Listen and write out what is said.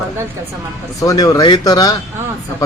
ಹೊಲದಲ್ಲಿ ಕೆಲಸ ಮಾಡ್ತಾರೆ. ಸೊ ನೀವು ರೈತರ ಸರ್.